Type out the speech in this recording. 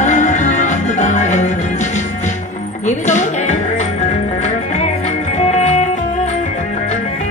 On the bayou. Here we go again.